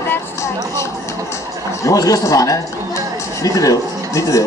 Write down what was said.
Jongens, rustig aan, hè. Niet te wild, niet te wild.